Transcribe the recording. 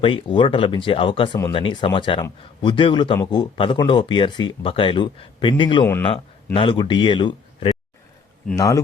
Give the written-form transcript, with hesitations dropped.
ఊరట లభించే అవకాశం ఉందని సమాచారం. ఉద్యోగులు తమకు 11వ పీఆర్సీ బకాయిలు, పెండింగ్లో ఉన్న 4 డిఏలు, 4.